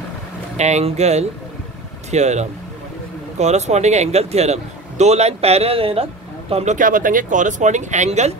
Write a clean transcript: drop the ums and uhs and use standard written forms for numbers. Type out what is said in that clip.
Angle theorem, corresponding angle theorem. दो line parallel है ना, तो हम लोग क्या बताएंगे? Corresponding angle.